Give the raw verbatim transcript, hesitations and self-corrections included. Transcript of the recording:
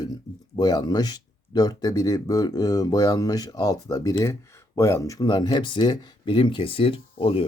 boyanmış, dörtte biri boyanmış, altıda biri boyanmış. Bunların hepsi birim kesir oluyor.